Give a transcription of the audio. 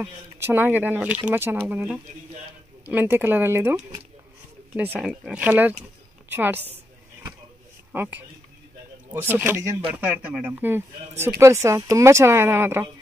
ಚೆನ್ನಾಗಿದೆ ನೋಡಿ, ತುಂಬ ಚೆನ್ನಾಗಿ ಬಂದಿದೆ. ಮೆಂತಿ ಕಲರಲ್ಲಿದು design, colour charts. Okay. ಹೊಸ ಹೊಸ ಡಿಸೈನ್ ಬರ್ತಾ ಇರುತ್ತೆ madam. Super sir, ತುಂಬ ಚೆನ್ನಾಗಿದೆ ಮಾತ್ರ.